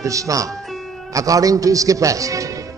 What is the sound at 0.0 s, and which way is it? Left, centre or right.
A man's voice, right.